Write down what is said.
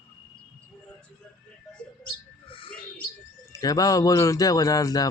त्या बाबा बोलवून त्या कोणा आणला.